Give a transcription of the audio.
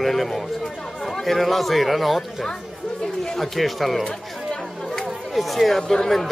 L'elemosina. Era la sera, notte, ha chiesto alloggio e si è addormentato.